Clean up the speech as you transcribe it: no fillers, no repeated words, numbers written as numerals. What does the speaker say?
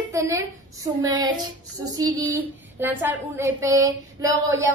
Tener su merch, su CD, lanzar un EP, luego ya.